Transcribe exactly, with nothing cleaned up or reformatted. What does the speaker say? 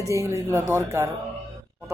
যে ইংলিশগুলো দরকার।